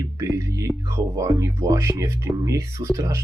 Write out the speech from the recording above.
Byli chowani właśnie w tym miejscu. Straszne.